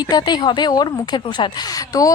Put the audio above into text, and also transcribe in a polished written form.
এইটাতেই হবে ওর মুখের প্রসাদ। তো।